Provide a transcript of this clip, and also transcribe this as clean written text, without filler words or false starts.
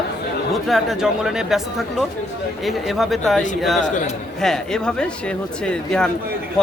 ভূতরা একটা জঙ্গলে নিয়ে ব্যস্ত থাকলো। এভাবে তাই হ্যাঁ, এভাবে সে হচ্ছে দিহান।